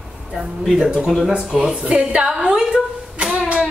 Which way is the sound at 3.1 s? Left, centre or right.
Right.